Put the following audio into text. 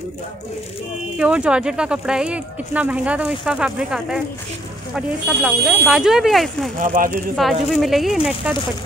Pure georgette का कपड़ा है ये, कितना महंगा तो इसका फैब्रिक आता है। और ये इसका ब्लाउज है, बाजू है भैया इसमें? हाँ, बाजू भी मिलेगी। नेट का दुपट्टा।